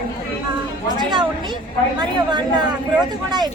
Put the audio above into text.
పుష్టిగా ఉండి మరియు వాళ్ళ గ్రోత్ కూడా.